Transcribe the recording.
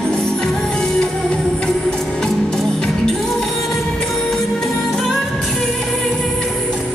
Don't wanna know another kiss.